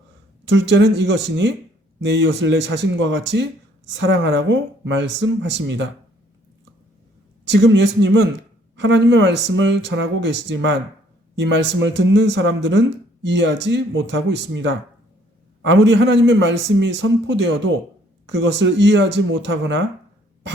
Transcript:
둘째는 이것이니 내 이웃을 내 자신과 같이 사랑하라고 말씀하십니다. 지금 예수님은 하나님의 말씀을 전하고 계시지만 이 말씀을 듣는 사람들은 이해하지 못하고 있습니다. 아무리 하나님의 말씀이 선포되어도 그것을 이해하지 못하거나